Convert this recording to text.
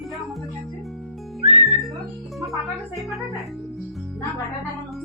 আমাদের কাছে। তোমার পাটাটা সেই পাটাটা? না, বাটাটা আমার।